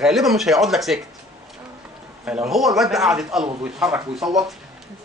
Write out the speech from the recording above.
غالبا مش هيقعد لك ساكت. فلو هو الواد ده قاعد يتقلوظ ويتحرك ويصوت.